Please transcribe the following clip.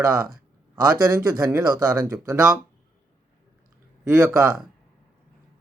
కూడా ఆచరించి ధన్యులవుతారని చెప్తున్నాం. ఈ యొక్క.